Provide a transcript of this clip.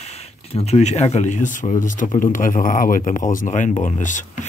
Die natürlich ärgerlich ist, weil das doppelt und dreifache Arbeit beim Raus- und Reinbauen ist.